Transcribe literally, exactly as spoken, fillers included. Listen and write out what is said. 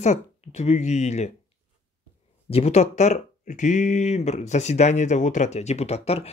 Түбегейлі. Депутаттар үлкен бір заседаниеда отырады, иә, депутаттар.